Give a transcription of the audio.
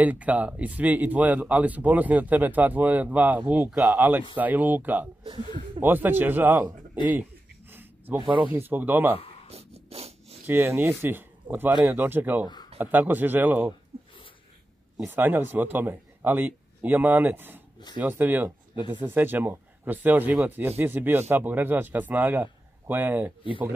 Veljka i svi i tvoja, ali su ponosni na tebe ta tvoja dva Vuka, Aleksa i Luka. Ostaće žal i zbog parohijskog doma, čije nisi otvaranje dočekao, a tako si želeo. I sanjali smo o tome, ali i amanet si ostavio da te se sećamo kroz ceo život, jer ti si bio ta pokretačka snaga koja je i pokretala.